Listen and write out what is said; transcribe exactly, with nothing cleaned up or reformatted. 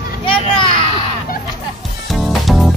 Yera!